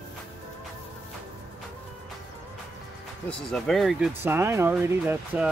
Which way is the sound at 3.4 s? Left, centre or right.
Centre.